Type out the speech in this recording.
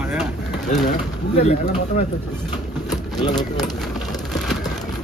இல்லை, எல்லாம் மொத்தமாக எடுத்து வச்சு. எல்லாம் மொத்தமாக.